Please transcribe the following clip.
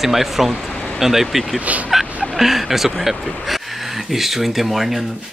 In my front and I pick it. I'm super happy. It's 2 in the morning.